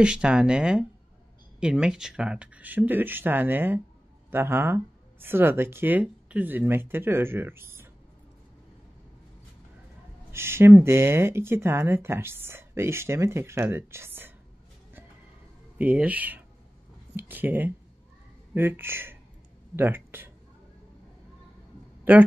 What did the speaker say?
5 tane ilmek çıkardık. Şimdi 3 tane daha sıradaki düz ilmekleri örüyoruz. Şimdi 2 tane ters ve işlemi tekrar edeceğiz. 1, 2, 3, 4. 4.